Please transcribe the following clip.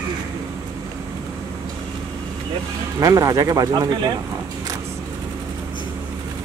Ma'am राजा के बाजू में देखिए ना। हाँ।